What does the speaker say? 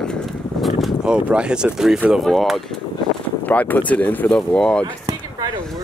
Oh, Bri hits a three for the vlog. Bri puts it in for the vlog. I was taking Bri to work.